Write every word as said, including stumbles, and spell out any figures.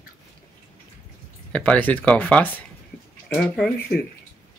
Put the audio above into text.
É parecido com a alface? É parecido.